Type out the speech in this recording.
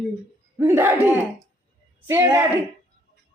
દાઢી છે દાઢી.